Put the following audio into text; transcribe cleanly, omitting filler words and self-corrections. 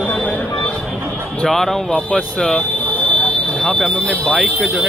जा रहा हूँ वापस जहाँ पे हम लोग ने बाइक जो है।